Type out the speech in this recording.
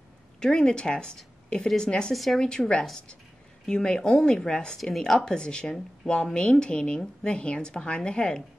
During the test, if it is necessary to rest, you may only rest in the up position while maintaining the hands behind the head.